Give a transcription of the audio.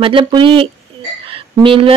मतलब पूरी मिल।